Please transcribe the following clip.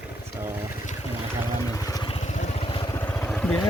So, yung mga kasama namin.